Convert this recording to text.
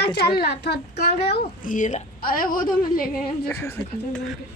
चल रहा था, कहाँ गए वो? ये ला। अरे वो दोनों ले गए हैं जिससे खत्म।